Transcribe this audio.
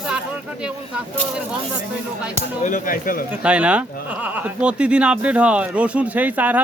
তাই না? তো প্রতিদিন আপডেট হয় রসুন সেই 4000।